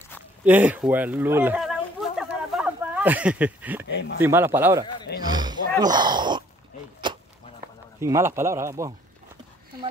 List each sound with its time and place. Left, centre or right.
0.5 s a sound: centre
3.9 s speech: left
4.2 s a man's voice: centre
5.2 s roaring cats: centre
7.0 s a sound: centre
8.0 s a man's voice: centre